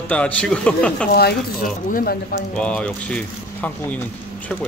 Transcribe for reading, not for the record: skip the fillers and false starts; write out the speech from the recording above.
다 치고. 와, 이것도 진짜 오늘 만든 빵이야. 와, 역시 한국인은 최고야.